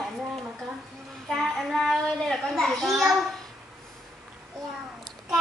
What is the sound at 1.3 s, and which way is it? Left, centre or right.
Child singing, centre.